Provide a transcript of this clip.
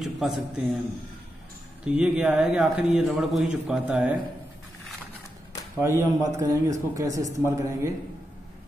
चिपका सकते हैं। तो ये क्या है कि आखिर ये रबड़ को ही चिपकाता है। तो आइए हम बात करेंगे इसको कैसे इस्तेमाल करेंगे।